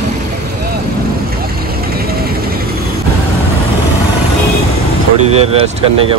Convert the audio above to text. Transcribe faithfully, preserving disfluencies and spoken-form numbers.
थोड़ी देर रेस्ट करने के।